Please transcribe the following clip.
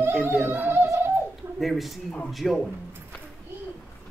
In their lives. They receive joy.